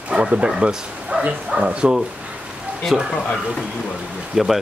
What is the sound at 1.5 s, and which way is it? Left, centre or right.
Speech, right.